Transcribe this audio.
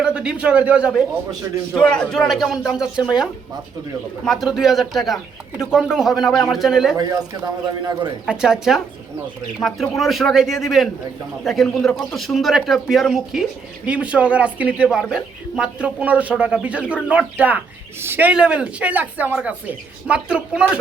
এটা তো ডিম সহকারে দেওয়া যাবে? অবশ্যই ডিম। জোড়াটা কেমন দাম চাচ্ছেন ভাইয়া? মাত্র 2000 টাকা। মাত্র 2000 টাকা। একটু কম টম হবে না ভাই আমার চ্যানেলে? ভাই, আজকে দামাদামি না করে আচ্ছা আচ্ছা 1500 টাকা। মাত্র 1500 টাকায় দিয়ে দিবেন। একদম মাত্র। দেখেন বন্ধুরা, কত সুন্দর একটা পেয়ার মুখী ডিম সহকারে আজকে নিতে পারবেন মাত্র 1500 টাকা। বিশেষ করে নটটা সেই লেভেল, সেই লাগছে আমার কাছে। মাত্র 1500।